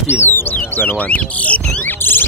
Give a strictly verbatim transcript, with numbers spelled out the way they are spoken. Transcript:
Twenty-one.